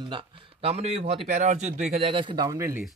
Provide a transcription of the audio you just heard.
दामन भी बहुत ही प्यारा, और जो देखा जाएगा इसके दामन में लेस।